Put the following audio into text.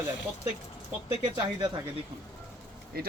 যায়, প্রত্যেকের চাহিদা থাকে। দেখুন এটা।